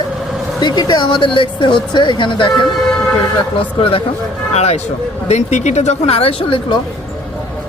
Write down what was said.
টিকিটে আমাদের লেখছে হচ্ছে, এখানে দেখেন, একটু এটা ক্লোজ করে দেখেন, 250। দেন টিকিটে যখন 250 লিখলো।